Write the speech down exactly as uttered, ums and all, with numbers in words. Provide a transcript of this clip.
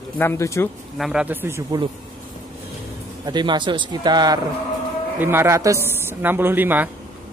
enam tujuh, enam ratus tujuh puluh. Tadi masuk sekitar lima ratus enam puluh lima.